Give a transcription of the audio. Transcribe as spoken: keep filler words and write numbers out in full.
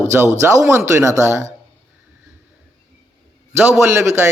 जाऊ जाऊ म्हणतोय ना आता. जाऊ बोलले बी काय.